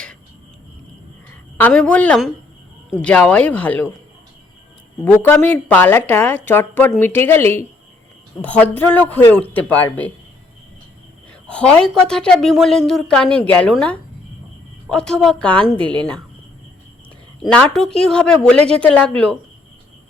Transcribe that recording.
আমি বললাম, যাওয়াই ভালো, বোকামির পালাটা চটপট মিটে গেলেই ভদ্রলোক হয়ে উঠতে পারবে। হয় কথাটা বিমলেন্দুর কানে গেল না, অথবা কান দিলে না। নাটকীয়ভাবে বলে যেতে লাগলো।